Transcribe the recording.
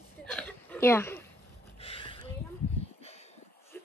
Yeah.